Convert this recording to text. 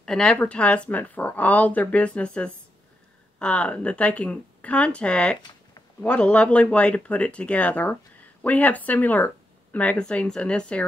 An advertisement for all their businesses that they can contact. What a lovely way to put it together. We have similar magazines in this area.